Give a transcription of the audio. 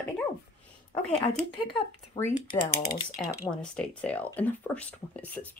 Let me know. Okay, I did pick up 3 bells at one estate sale, and the first one is this